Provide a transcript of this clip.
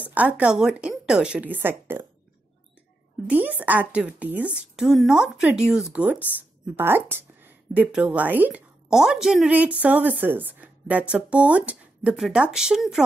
Are covered in tertiary sector. These activities do not produce goods, but they provide or generate services that support the production.